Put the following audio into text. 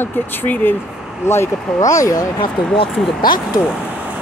Get treated like a pariah and have to walk through the back door.